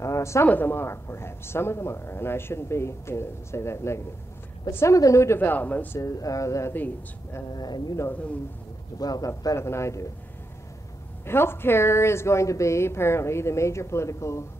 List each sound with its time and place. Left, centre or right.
0.0 s a sound: left
0.5 s speech: left
5.4 s speech: left
5.9 s speech: left
7.4 s speech: left
8.1 s speech: left
9.0 s a man's voice: left
9.6 s speech: left
11.2 s speech: left